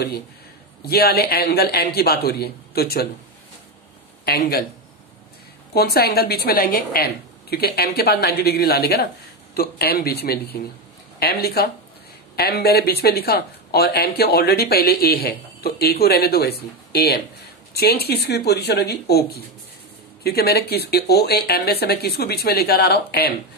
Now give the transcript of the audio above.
रही है, ये वाले एंगल एम की बात हो रही है। तो चलो एंगल, कौन सा एंगल बीच में लाएंगे? एम, क्योंकि एम के पास 90 डिग्री लाने का ना, तो एम बीच में लिखेंगे। एम लिखा, एम मैंने बीच में लिखा और एम के ऑलरेडी पहले ए है तो ए को रहने दो वैसी, A M. Change किसकी पोजीशन होगी? ओ की, क्योंकि मैंने किस ओ ए एम में से मैं किसको बीच में लेकर आ रहा हूं? एम।